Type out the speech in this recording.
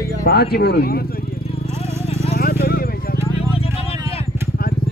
5 ही ball हुई है।